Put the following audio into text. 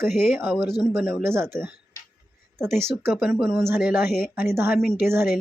हे आवर्जून बनवलं जातं. तर ते सुक्कं पण बनवून झालेलं आहे आणि 10 मिनटे झालेले.